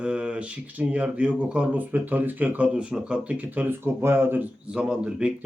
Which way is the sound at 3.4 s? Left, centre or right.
Right.